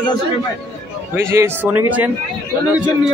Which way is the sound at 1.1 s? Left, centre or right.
Centre.